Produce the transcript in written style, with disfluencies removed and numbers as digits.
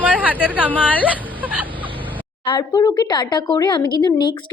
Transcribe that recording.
আমার হাতের কামাল। তারপর ওকে টাটা করে আমি কিন্তু নেক্সট।